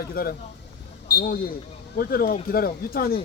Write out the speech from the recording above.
기다려. 용욱이 골대로 가고 기다려. 유찬이.